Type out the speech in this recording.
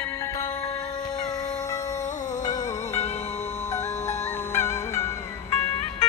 Thâu.